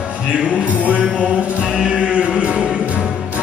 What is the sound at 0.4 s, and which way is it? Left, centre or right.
Music, right.